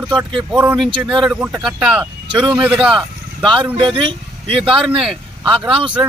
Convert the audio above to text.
తోటకి పూర్వం నుంచి నేరేడుగుంట కట్ట చెరువు మీదుగా దారి ఉండేది. ఈ దారిని ఆ గ్రామ శ్రేణు.